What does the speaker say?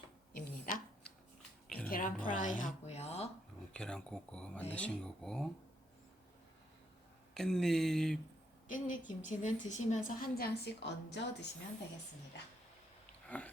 입니다. 계란 프라이 하고요. 계란국 그거 만드신 거고 깻잎. 깻잎 김치는 드시면서 한 장씩 얹어 드시면 되겠습니다.